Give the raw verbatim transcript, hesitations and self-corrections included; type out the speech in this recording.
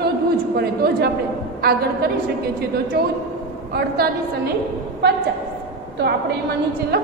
શોધવું જ પડે, તો જ આપણે આગળ કરી શકીએ છીએ. તો ચૌદ, અડતાલીસ અને પચાસ. તો આપણે એમાં નીચે.